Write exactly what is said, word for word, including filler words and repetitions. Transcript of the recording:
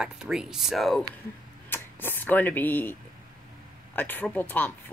Three, so this is going to be a triple top.